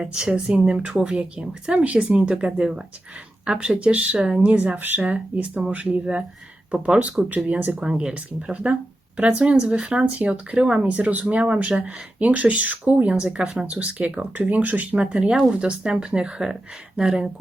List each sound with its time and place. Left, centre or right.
0.0 s speech: centre
7.8 s speech: centre
15.0 s speech: centre